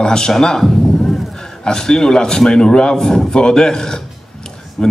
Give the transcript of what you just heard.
השנה עשינו לעצמנו רב ועוד איך.